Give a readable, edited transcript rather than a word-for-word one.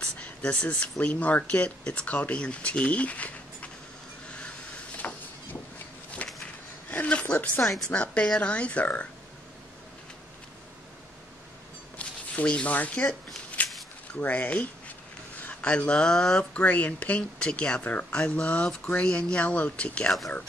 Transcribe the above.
This is Flea Market. It's called Antique. And the flip side's not bad either. Flea Market, gray. I love gray and pink together. I love gray and yellow together.